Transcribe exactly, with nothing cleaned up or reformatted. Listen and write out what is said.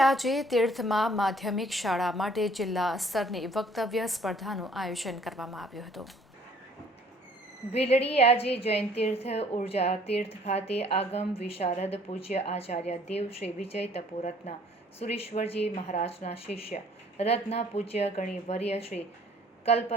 આજે તીર્થમાં માધ્યમિક શાળા માટે જિલ્લા સ્તરની વક્તવ્ય સ્પર્ધાનું આયોજન કરવામાં આવ્યું હતું. ભીલડી આજે જૈન તીર્થ ઉર્જા તીર્થ ખાતે આગમ વિશારદ પૂજ્ય આચાર્ય દેવ શ્રી વિજય તપોરત્ન સુરીશ્વરજી મહારાજના શિષ્ય રત્ન પૂજ્ય ગણિવર્ય શ્રી કલ્પ.